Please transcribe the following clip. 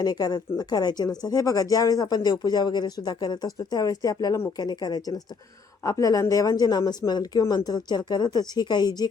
करायचे नसतात. हे बघा, ज्यावेळेस आपण देवपूजा वगैरे सुद्धा करत असतो त्यावेळेस ते आपल्याला मुख्याने करायचे नसतं. आपल्याला देवांचे नामस्मरण किंवा मंत्रोच्चार करतच ही काही जी.